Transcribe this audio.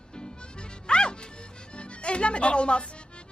Ah! Evlenmeden olmaz.